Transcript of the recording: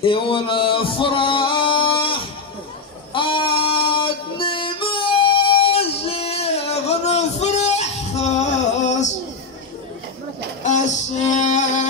Iwa nefreḥ, ad Imaziɣ nefreḥ xas. Ass-a.